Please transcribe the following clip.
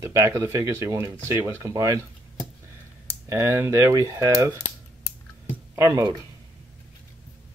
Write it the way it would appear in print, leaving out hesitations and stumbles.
The back of the figure, so you won't even see it when it's combined. And there we have arm mode.